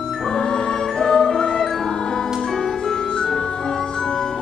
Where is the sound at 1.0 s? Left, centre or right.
Centre.